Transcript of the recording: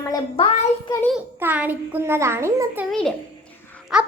നമ്മൾ ബാൽക്കണി കാണിക്കുന്നതാണ് ഇന്നത്തെ വീഡിയോ.